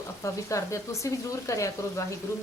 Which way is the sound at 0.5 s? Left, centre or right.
Left.